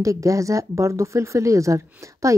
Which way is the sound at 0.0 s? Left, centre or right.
Right.